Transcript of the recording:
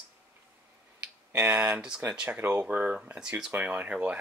And just going to check it over and see what's going on here while I